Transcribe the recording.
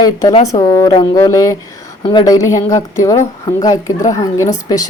ಇತ್ತಲ್ಲ, ಸೊ ರಂಗೋಲಿ ಹಂಗೆ ಡೈಲಿ ಹೆಂಗೆ ಹಾಕ್ತೀವೋ ಹಂಗೆ ಹಾಕಿದ್ರೆ ಹಾಗೇನೋ ಸ್ಪೆಷಲ್.